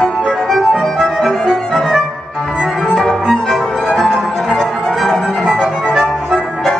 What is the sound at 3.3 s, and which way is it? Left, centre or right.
Violin, centre.